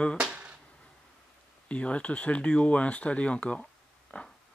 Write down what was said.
Il reste celle du haut à installer encore.